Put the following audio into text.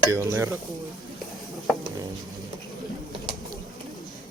Піонер. Браковий.